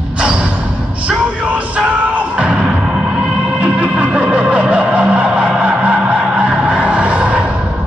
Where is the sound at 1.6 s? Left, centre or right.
Centre.